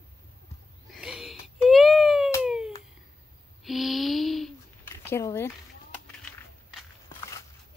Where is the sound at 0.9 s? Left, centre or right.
Centre.